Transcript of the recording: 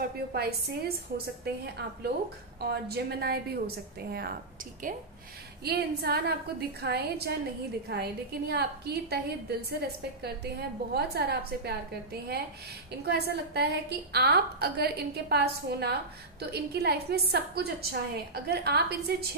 Scorpio, Pisces हो सकते हैं आप लोग और जेमिनाई भी हो सकते हैं आप, ठीक है। ये इंसान आपको दिखाएं चाहे नहीं दिखाएं, लेकिन ये आपकी तहे दिल से रेस्पेक्ट करते हैं, बहुत सारा आपसे प्यार करते हैं। इनको ऐसा लगता है कि आप अगर इनके पास हो ना तो इनकी लाइफ में सब कुछ अच्छा है। अगर आप इनसे